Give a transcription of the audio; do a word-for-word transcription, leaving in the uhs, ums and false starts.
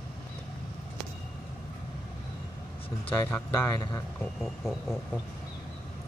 สนใจทักได้นะฮะ โอ้โอ้โอ้โอ้โอ้